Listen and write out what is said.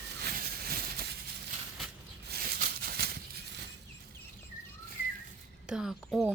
Так, о,